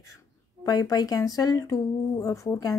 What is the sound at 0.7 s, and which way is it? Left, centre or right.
Speech, left.